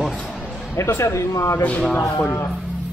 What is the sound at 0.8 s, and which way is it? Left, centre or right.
Speech, left.